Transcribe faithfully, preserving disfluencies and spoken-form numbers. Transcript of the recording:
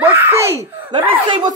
Let's see. Let me see what's